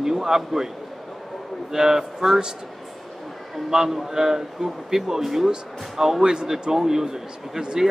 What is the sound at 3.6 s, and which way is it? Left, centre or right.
A man's voice, centre.